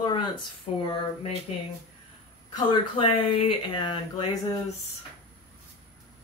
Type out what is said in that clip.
Colorants for making colored clay and glazes.